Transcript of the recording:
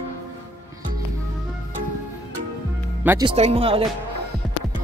Matthews, try mo nga ulit.